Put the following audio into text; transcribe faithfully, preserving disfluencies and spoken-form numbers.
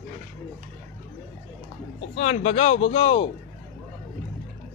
خان بگاو بگاو.